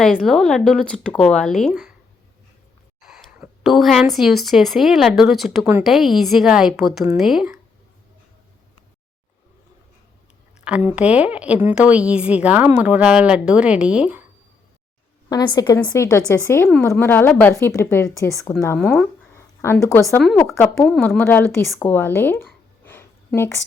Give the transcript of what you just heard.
సైజులో లడ్డూలు చుట్టుకోవాలి. 2 hands use చేసి లడ్డూలు చుట్టుకుంటే ఈజీగా అయిపోతుంది. అంతే, ఎంతో ఈజీగా మురుమురాల లడ్డు రెడీ. మన సెకండ్ స్వీట్ వచ్చేసి మురుమురాల బర్ఫీ ప్రిపేర్ చేసుకుందాము. అందుకోసం ఒక కప్పు మురుమురాలు తీసుకోవాలి. నెక్స్ట్.